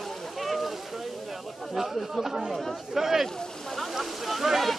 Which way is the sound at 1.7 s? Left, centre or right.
Centre.